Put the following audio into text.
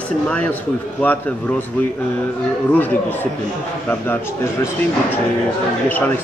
Mają swój wkład w rozwój różnych dyscyplin, prawda, czy też wrestlingu, czy mieszanych.